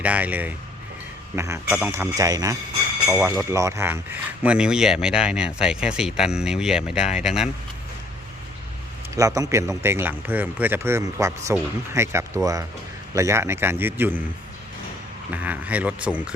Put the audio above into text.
ได้เลย นะฮะก็ต้องทำใจนะ เพราะว่ารถล้อทาง เมื่อนิ้วแหย่ไม่ได้เนี่ยใส่แค่4 ตันนิ้วแหย่ไม่ได้ ดังนั้น เราต้องเปลี่ยนตรงเตงหลังเพิ่มเพื่อจะเพิ่มความสูงให้กับตัว ระยะในการยืดหยุ่น นะฮะให้รถสูงขึ้น